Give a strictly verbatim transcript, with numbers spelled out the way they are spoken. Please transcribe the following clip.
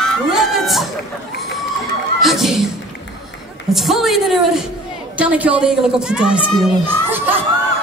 Love it. Oké. Het volgende nummer kan ik wel degelijk op gitaar spelen.